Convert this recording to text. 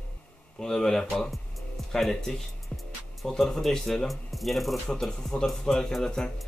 Bunu da böyle yapalım. Kaydettik. Fotoğrafı değiştirelim. Yeni profil fotoğrafı. Fotoğrafı koyarken zaten.